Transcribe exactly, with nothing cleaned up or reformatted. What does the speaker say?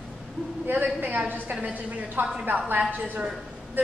The other thing I was just gonna mention when you're talking about latches or.